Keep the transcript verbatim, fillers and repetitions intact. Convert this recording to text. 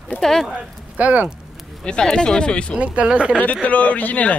Letak lah. Sekarang. Eh tak, esok, esok, esok. Ni kalau saya Itu telur original eh?